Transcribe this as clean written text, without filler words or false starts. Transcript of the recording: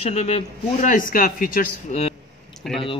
में मैं पूरा इसका फीचर्स।